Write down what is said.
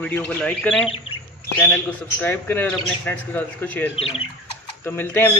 Video को like करें, channel को सब्सक्राइब करें और अपने फ्रेंड्स के साथ इसको शेयर करें। तो मिलते हैं।